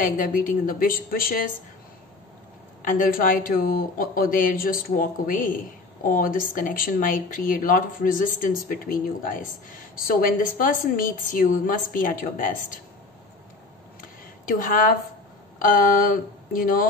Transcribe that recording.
Like they're beating in the bushes, and they'll try to, or they'll just walk away, or this connection might create a lot of resistance between you guys. So when this person meets you, you must be at your best to have, you know,